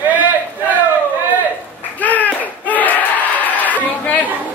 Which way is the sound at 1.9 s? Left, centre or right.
Left.